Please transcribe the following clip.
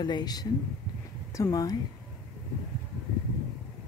Relation to my.